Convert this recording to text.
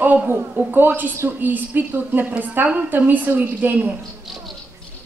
Обло, оkolчисто и изпито от непрестанната мисъл и бдение.